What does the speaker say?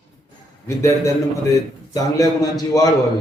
विद्यार्थ्यांमध्ये चांगल्या गुणांची वाढ व्हावी.